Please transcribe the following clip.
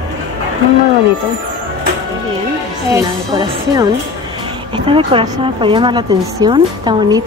Muy, muy bonito. Bien, es una decoración. Esta decoración me llama la atención, está bonita.